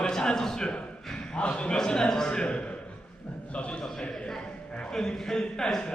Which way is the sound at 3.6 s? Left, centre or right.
Left.